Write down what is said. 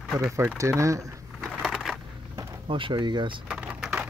But if I didn't, I'll show you guys.